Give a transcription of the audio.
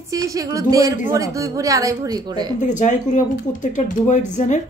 সেগুলো 1.5 ভরি, 2 ভরি, 2.5 ভরি করে। এখন থেকে যাই করি আপু প্রত্যেকটা দুবাই ডিজাইনের।